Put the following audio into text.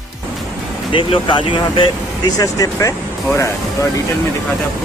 देख लो काजू यहाँ पे तीसरे स्टेप पे हो रहा है, थोड़ा डिटेल में दिखाते हैं आपको।